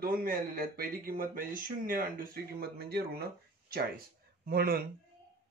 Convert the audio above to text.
दोन मिळालेल्या आहेत. पहिली किंमत म्हणजे 0 आणि दुसरी किंमत म्हणजे ऋण 40. म्हणून.